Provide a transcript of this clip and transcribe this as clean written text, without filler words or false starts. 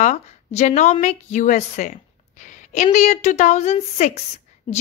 Genomic USA. In the year 2006,